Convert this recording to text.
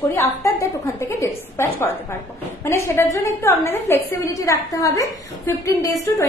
করি, after that ওখান থেকে ডিসপ্যাচ করাতে পারবো। মানে সেটার জন্য একটু আপনাদের ফ্লেক্সিবিলিটি রাখতে হবে, 15 days to